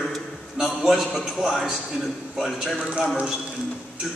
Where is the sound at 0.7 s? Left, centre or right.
Centre.